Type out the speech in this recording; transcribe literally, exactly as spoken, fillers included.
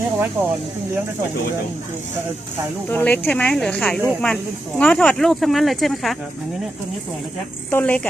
นี่เอาไว้ก่อนเพิ่งเลี้ยงได้สองเดือนขายลูก ตัวเล็กใช่ไหมเหลือขายลูกมัน ง้อถอดลูกทั้งนั้นเลยใช่ไหมคะ ครับอันนี้เนี่ยต้นนี้สวยนะแจ๊ค ต้นเล็กอะ